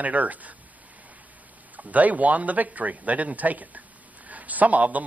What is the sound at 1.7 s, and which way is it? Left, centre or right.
A man's voice, right.